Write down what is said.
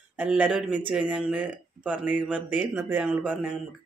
എല്ലാവരും ഒരുമിച്ച് കഴിഞ്ഞാൽ ഞങ്ങൾ പറഞ്ഞ് വെറുതെ ഇരുന്നപ്പോൾ ഞങ്ങൾ പറഞ്ഞു നമുക്ക്.